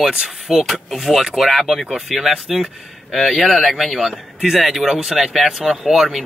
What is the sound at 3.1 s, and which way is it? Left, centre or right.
Speech, centre.